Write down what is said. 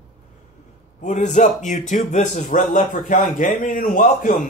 What is up, YouTube? This is Red Leprechaun Gaming, and welcome.